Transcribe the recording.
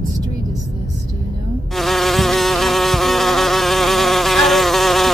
Street is this, do you know?